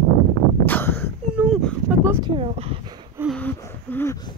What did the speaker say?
Oh no, my glove came out.